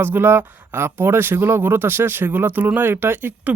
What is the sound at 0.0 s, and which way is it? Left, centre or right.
Speech, right.